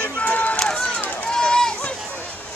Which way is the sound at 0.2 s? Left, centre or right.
Left.